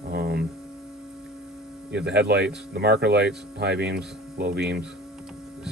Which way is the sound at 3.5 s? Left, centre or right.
Right.